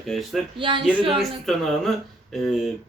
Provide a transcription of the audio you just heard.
Arkadaşlar. Geri Yani şu dönüş anlık tutanağını.